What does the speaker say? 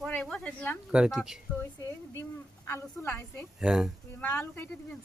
পরে বসে দিলাম। করে ঠিক। তো হইছে ডিম আলু চুলা হইছে। হ্যাঁ। মা আলু কাইটে দিবেন।